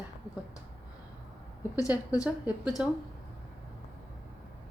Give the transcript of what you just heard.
이것도 예쁘죠? 그죠? 예쁘죠?